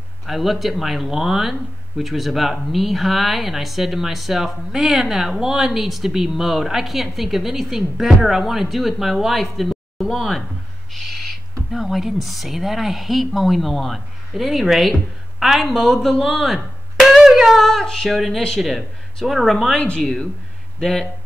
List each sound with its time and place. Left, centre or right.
0.3 s speech: centre
11.0 s speech: centre
17.1 s a sound: centre
17.6 s a sound: centre
18.0 s speech: centre
20.8 s speech: centre